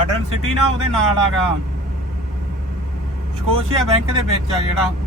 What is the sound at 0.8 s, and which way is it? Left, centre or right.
Speech, left.